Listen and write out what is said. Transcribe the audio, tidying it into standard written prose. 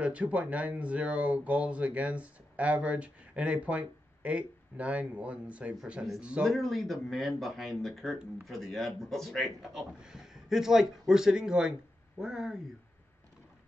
A 2.90 goals against average and a .891 save percentage. He's literally the man behind the curtain for the Admirals right now. It's like we're sitting going, where are you?